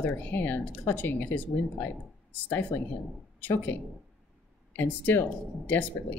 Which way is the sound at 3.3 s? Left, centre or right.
Left.